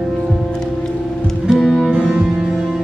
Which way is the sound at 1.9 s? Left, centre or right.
Centre.